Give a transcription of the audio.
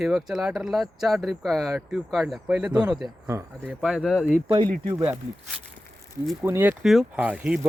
सेवकच्या लाटरला चार drip tube काढल्या, पहिले दोन होत्या. आता हे पाहिजे, ही पहिली ट्यूब आहे आपली, ही कोणी एक ट्यूब. हा, ही.